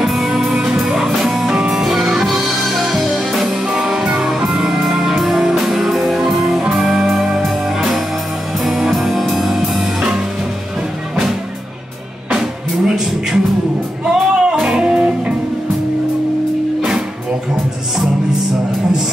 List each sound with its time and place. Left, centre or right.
0.0 s music: centre
12.4 s music: centre